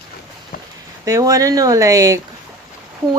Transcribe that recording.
They want to know, like, who